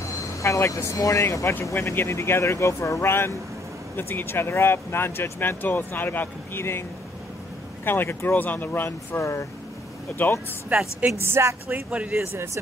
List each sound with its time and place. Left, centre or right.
0.2 s vehicle: left
0.8 s speech: left
1.4 s speech: left
7.8 s speech: left
10.1 s speech: left
10.7 s speech: right
11.1 s a woman's voice: right
11.7 s speech: centre